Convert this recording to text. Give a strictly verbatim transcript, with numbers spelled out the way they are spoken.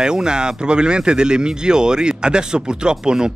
È una probabilmente delle migliori. Adesso purtroppo non